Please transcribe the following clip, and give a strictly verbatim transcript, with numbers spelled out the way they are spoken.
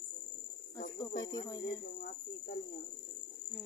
अच्छा, वो कहती हुई हैं। शीतल यहाँ।